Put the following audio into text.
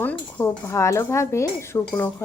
খুব ভালোভাবে শুকনো।